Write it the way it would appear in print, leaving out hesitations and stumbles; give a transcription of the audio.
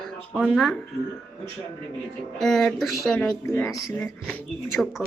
Ona duş jeli eklersiniz. Çok.